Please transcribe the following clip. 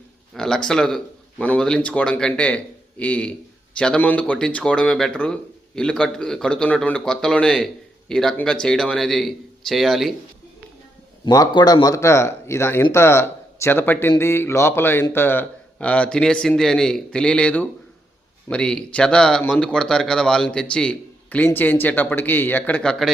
లక్షలు మనం వదిలించుకోవడం కంటే ఈ చెదమందు కొట్టించుకోవడమే బెటరు. ఇల్లు కడుతున్నటువంటి కొత్తలోనే ఈ రకంగా చేయడం అనేది చేయాలి. మాకు కూడా మొదట ఇది ఇంత చెద పట్టింది, లోపల ఇంత తినేసింది అని తెలియలేదు. మరి చెద మందు కొడతారు కదా, వాళ్ళని తెచ్చి క్లీన్ చేయించేటప్పటికి ఎక్కడికక్కడే.